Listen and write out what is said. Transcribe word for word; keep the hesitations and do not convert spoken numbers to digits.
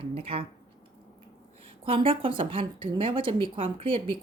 นะคะ ความรักความสัมพันธ์ถึงแม้ว่าจะมีความเครียดมี